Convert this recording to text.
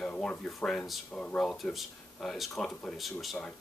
One of your friends or relatives is contemplating suicide.